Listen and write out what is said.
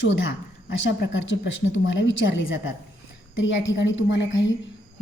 शोधा, अशा प्रकारचे प्रश्न तुम्हाला विचारले जातात. तर या ठिकाणी तुम्हाला काही.